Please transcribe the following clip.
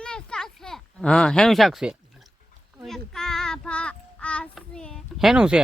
હા, હેનું શાક છે? હેનું છે?